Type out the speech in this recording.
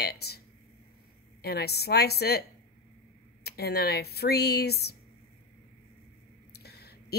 And I slice it, and then I freeze.